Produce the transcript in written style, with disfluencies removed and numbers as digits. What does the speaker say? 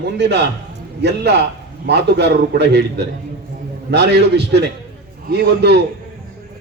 ಮುಂದಿನ ಎಲ್ಲ ಮಾತುಗಾರರು ಕೂಡ ಹೇಳಿದ್ದಾರೆ. ನಾನು ಹೇಳುವುದು ಇಷ್ಟೇನೆ, ಈ ಒಂದು.